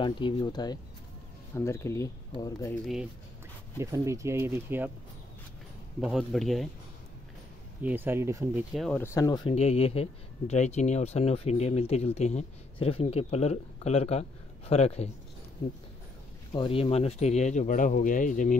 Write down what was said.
Plant ये भी होता है अंदर के लिए। और गाइस ये डिफनबेचिया, ये देखिए आप, बहुत बढ़िया है ये सारी डिफनबेचिया। और सन ऑफ इंडिया ये है, ड्राई चीनिया और सन ऑफ इंडिया मिलते जुलते हैं, सिर्फ इनके कलर का फ़र्क है। और ये मानोस्टेरिया है जो बड़ा हो गया है, ज़मीन।